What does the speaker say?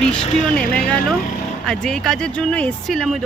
বৃষ্টিও নেমে গেল, আর যেই কাজের জন্য এসেছিলাম ওই।